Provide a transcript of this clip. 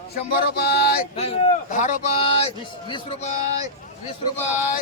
100 रुपये, 10 रुपये, 20 रुपये, 20 रुपये.